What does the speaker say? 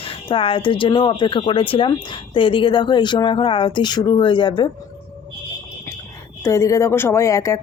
তো আরতির জন্যও অপেক্ষা করেছিলাম। তো এদিকে দেখো এই সময় এখন আরতি শুরু হয়ে যাবে। তো এদিকে দেখো সবাই এক এক।